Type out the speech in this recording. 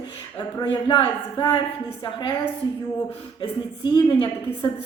Проявляють зверхність, агресію, знецінення, такий.